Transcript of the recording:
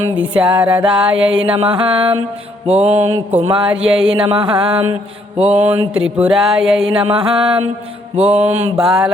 విశారదాయై నమః. ఓం కుమార్యై నమః. ఓం త్రిపురాయై నమః. ఓం బాల.